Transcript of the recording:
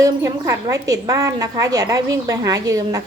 ลืมเข็มขัดไว้ติดบ้านนะคะ อย่าได้วิ่งไปหายืมนะคะ